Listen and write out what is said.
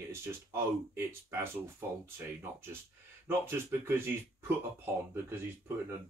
It's just, oh, it's Basil Fawlty, not just because he's put upon, because he's putting a